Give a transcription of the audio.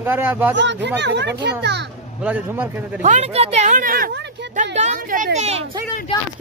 گارے بعد جھمر کھیݙے کھڑسوں نا۔ بھلا جو جھمر کھیݙے تیری۔ ہݨ کہتے، ہݨ ڈانس کہتے۔ صحیح ڳالھ، ڈانس۔